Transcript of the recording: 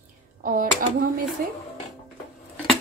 और अब हम इसे